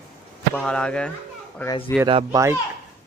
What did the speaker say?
बाहर आ गए और गाइस ये रहा बाइक।